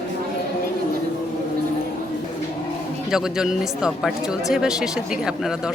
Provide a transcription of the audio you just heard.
জগজ্জননী স্তব পাঠ চলছে। এবার শেষের দিকে আপনারা।